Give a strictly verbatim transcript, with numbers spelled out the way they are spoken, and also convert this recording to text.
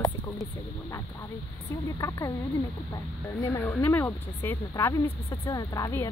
Osijeku gdje sjedimo na travi. Svi ovdje kakaju, ljudi ne kupe. Nemaju, nemaju običaj sjediti na travi, mi smo sad sjeli na travi jer